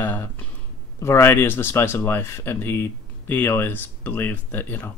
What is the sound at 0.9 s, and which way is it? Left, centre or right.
Speech, left.